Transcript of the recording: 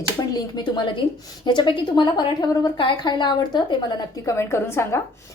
पण लिंक मी तुम्हाला देईन. ह्याच्यापैकी तुम्हाला पराठ्याबरोबर काय खायला आवडतं ते मला नक्की कमेंट करून सांगा.